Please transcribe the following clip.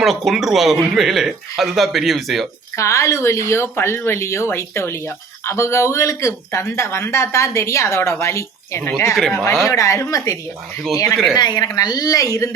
கொன்றுவாங்க உண்மையிலே. அதுதான் பெரிய விஷயம். காலு வலியோ பல் வலியோ வயித்த வலியோ அவங்க அவங்களுக்கு வந்தா தான் தெரியும் அதோட வலி. ஒத்துக்கிறேம்மா. வலியோட அருமை தெரியும். அதுக்கு ஒத்துக்கிறேன். எனக்கு நல்லா இருந்த.